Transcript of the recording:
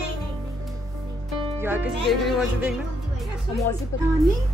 यार कैसे देख रही हूँ, मौसी देखना। मौसी पता नहीं।